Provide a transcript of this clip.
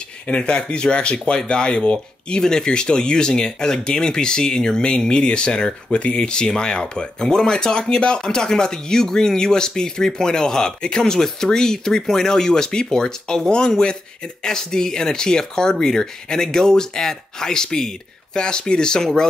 And in fact, these are actually quite valuable, even if you're still using it as a gaming PC in your main media center with the HDMI output. And what am I talking about? I'm talking about the Ugreen USB 3.0 hub. It comes with three 3.0 USB ports, along with an SD and a TF card reader, and it goes at high speed. Fast speed is somewhat